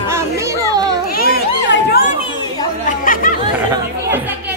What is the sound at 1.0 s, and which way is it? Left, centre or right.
Children playing, left.